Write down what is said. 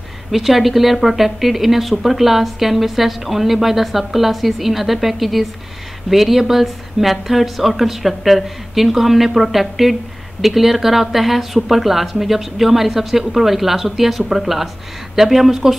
Which are declared protected in a superclass can be accessed only by the subclasses in other packages. Variables, methods और constructor जिनको हमने protected declare करा होता है super class में, जब जो हमारी सबसे ऊपर वाली क्लास होती है सुपर क्लास, जब भी हम उसको।